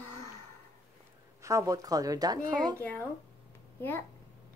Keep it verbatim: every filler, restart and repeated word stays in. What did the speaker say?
How about color done, Cole? There we go. Yep.